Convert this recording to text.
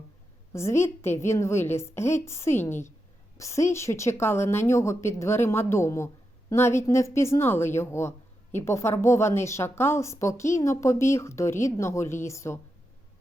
Звідти він виліз геть синій. Пси, що чекали на нього під дверима дому, навіть не впізнали його, і пофарбований шакал спокійно побіг до рідного лісу.